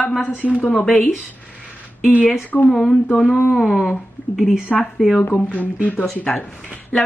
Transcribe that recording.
Más así un tono beige y es como un tono grisáceo con puntitos y tal. La